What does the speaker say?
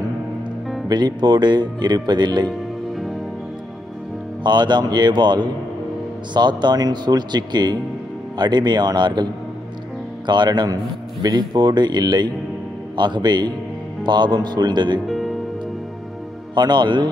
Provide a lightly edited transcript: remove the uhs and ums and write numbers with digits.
விழிப்போடு இருப்பதில்லை. ஆதாம் ஏவாள் சாத்தானின் சூழ்ச்சிக்கு அடிமையானார்கள். காரணம், விழிப்போடு இல்லை. ஆகவே பாவம் சூழ்ந்தது. ஆனால்